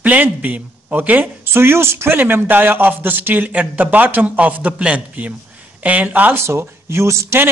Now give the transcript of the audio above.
Plinth beam. Okay, so use 12 mm dia of the steel at the bottom of the plinth beam, and also use 10